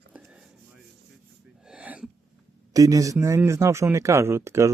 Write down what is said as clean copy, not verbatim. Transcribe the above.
Ти не знав, що вони кажуть. Кажу.